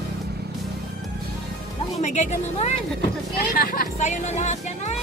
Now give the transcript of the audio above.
Bumigay ka naman. Sa'yo na lahat yan, ay.